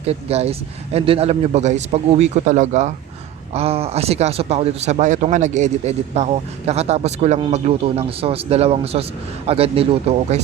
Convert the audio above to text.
Guys. And then alam nyo ba guys, pag uwi ko talaga, asikaso pa ako dito sa bahay. Ito nga, nag-edit-edit pa ako. Kakatapos ko lang magluto ng sauce. Dalawang sauce agad niluto ko guys.